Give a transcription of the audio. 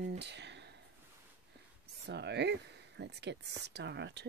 And so let's get started.